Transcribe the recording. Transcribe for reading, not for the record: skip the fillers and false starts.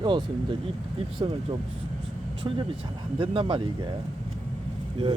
여기서 이제 입성을 좀 출렵이 잘 안 된단 말이에요, 이게. 예.